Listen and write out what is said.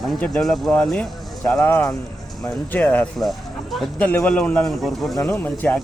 మంచిగా డెవలప్ కావాలి, చాలా మంచి అసలు పెద్ద లెవెల్లో ఉండాలని కోరుకుంటున్నాను. మంచి.